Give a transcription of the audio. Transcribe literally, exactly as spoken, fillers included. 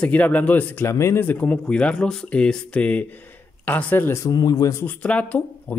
Seguir hablando de ciclamenes, de cómo cuidarlos, este, hacerles un muy buen sustrato.